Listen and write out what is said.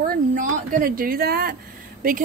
We're not going to do that because